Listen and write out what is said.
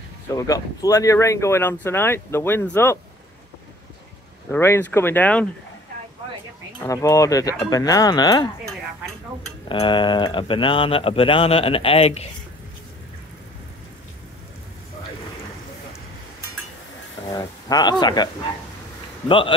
So we've got plenty of rain going on tonight. The wind's up. The rain's coming down. And I've ordered a banana, an egg. Heart attacker. Not.